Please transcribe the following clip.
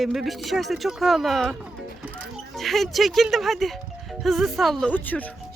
Bebiş düşerse çok ağla. Çekildim hadi. Hızlı salla, uçur.